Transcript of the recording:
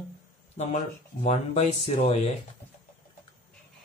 നമ്മൾ 1 ബൈ 0യെ.